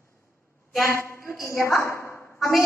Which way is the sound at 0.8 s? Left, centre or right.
Left.